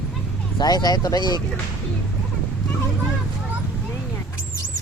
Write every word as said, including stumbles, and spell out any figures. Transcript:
ใส่ใส่ตัวใดอีก